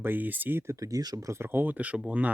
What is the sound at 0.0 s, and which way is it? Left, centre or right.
Speech, right.